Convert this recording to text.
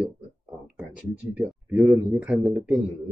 有的啊感情基调。比如说你一看那个电影。